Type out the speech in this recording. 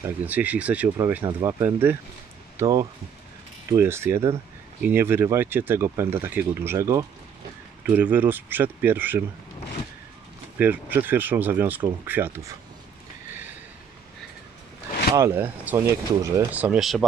Tak więc jeśli chcecie uprawiać na dwa pędy, to tu jest jeden i nie wyrywajcie tego pęda takiego dużego, który wyrósł przed pierwszą zawiązką kwiatów. Ale co niektórzy są jeszcze